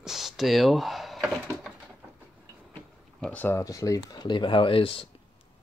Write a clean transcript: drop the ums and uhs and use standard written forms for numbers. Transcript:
Steel. Let's just leave it how it is.